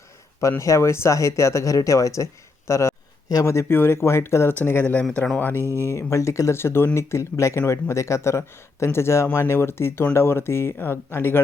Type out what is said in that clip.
पण ह्या वेळेसचं आहे ते आता घरी ठेवायचं आहे. तर ह्यामध्ये प्युअर एक व्हाईट कलरचं निघालेलं आहे मित्रांनो आणि मल्टी कलरचे दोन निघतील ब्लॅक अँड व्हाईटमध्ये, का तर त्यांच्या ज्या मानेवरती, तोंडावरती आणि गळ्या.